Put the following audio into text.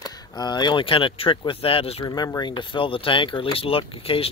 The only kind of trick with that is remembering to fill the tank, or at least look occasionally.